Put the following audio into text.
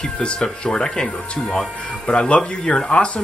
Keep this stuff short. I can't go too long, but I love you. You're an awesome.